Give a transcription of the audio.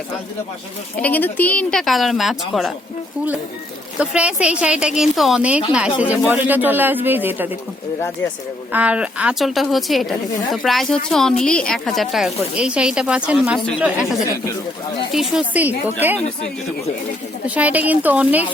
এটা কিন্তু তিনটা কালার ম্যাচ করা ফুল। তো ফ্রেন্ডস, এই শাড়িটা কিন্তু অনেক নাইস। এই যে বডিটা চলে আসবে, এই যে এটা দেখুন, আর আঁচলটা হচ্ছে এটা দেখুন। তো প্রাইস হচ্ছে অনলি 1000 টাকা করে। এই শাড়িটা পাচ্ছেন মাত্র 1000 টাকা, টিস্যু সিল্ক। ওকে, তো শাড়িটা কিন্তু অনেক।